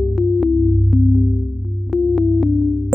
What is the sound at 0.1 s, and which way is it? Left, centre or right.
Music, centre.